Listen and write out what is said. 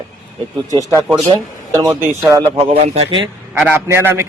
একটু চেষ্টা করবেন, এর মধ্যে ঈশ্বর আল্লাহ ভগবান থাকে। আর আপনি আর আমি।